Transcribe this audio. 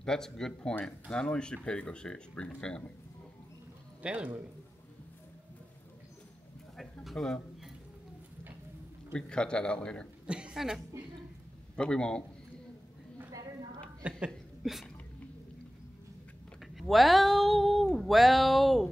That's a good point. Not only should you pay to go see it, you should bring your family. Family movie. Hello. We can cut that out later. I know. But we won't. Well, well,